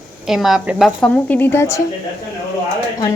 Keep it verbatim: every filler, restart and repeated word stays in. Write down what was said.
એમાં આપણે બાફા મૂકી દીધા છે. અને.